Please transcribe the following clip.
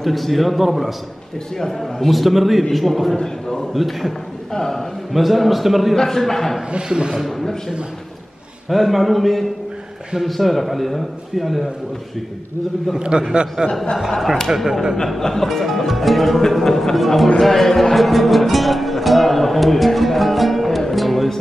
تاكسيات ضربوا العسل. تاكسيات ومستمرين، مش وقفوا لتحت. ما زالوا مستمرين. نفس المحل. نفس المحل. نفس المحل. هاي المعلومة احنا بنسارق عليها، في عليها أبو 1000 شيكل، إذا بدك. الله.